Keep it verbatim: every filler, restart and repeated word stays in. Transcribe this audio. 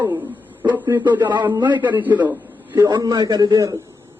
প্রকৃত যারা অন্যায়কারী ছিল, সেই অন্যায়কারীদের।